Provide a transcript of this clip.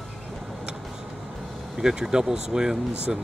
You got your doubles wins and